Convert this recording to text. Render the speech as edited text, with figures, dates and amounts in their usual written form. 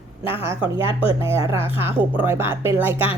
นะคะขออนุญาตเปิดในราคา 600 บาทเป็นรายการ